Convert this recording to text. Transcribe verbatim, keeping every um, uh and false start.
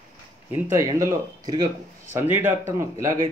ఇంత ఎండలో తిరగకు. సంజయ్ డాక్టర్ను ఎలాగైతే.